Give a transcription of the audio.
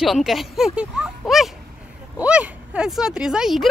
Ой, ой, смотри, заигрывает.